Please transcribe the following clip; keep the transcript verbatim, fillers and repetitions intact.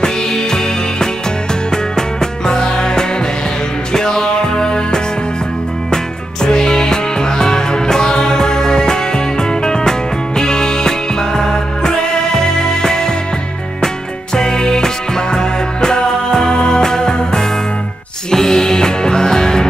Be mine and yours. Drink my wine, eat my bread, taste my blood, sleep my.